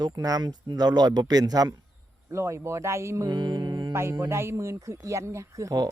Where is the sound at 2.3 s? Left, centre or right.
Right.